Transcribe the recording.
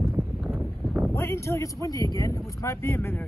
Wait until it gets windy again, which might be a minute.